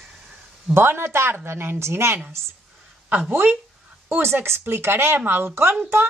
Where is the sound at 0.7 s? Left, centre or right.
Right.